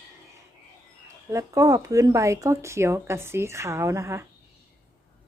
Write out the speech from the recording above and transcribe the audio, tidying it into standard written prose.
แล้วก็พื้นใบก็เขียวกับสีขาวนะคะ